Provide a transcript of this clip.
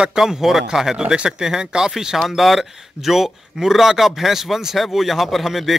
कम हो रखा है। तो देख सकते हैं काफी शानदार जो मुर्रा का भैंस वंश है वो यहाँ पर हमें।